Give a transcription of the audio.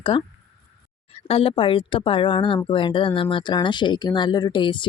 നല്ല പഴുത്ത പഴമാണ് നമുക്ക് വേണ്ടത്. എന്നാൽ മാത്രമാണ് ഷേക്കിന് നല്ലൊരു ടേസ്റ്റ്.